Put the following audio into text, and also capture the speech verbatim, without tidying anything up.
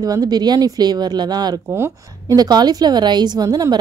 இது வந்து பிரியாணி ஃப்ளேவரில் தான் இருக்கும். இந்த காலிஃப்ளவர் ரைஸ் வந்து நம்ம.